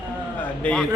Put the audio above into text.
Adi.